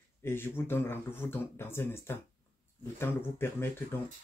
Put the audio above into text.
Et je vous donne rendez-vous donc dans un instant. Le temps de vous permettre donc.